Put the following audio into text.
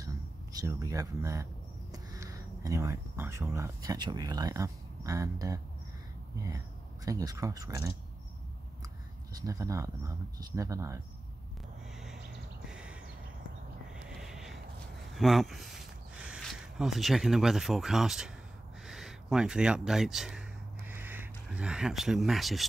And see where we go from there. Anyway, I shall catch up with you later, and yeah, fingers crossed really. Just never know at the moment, just never know. Well, after checking the weather forecast, waiting for the updates, there's an absolute massive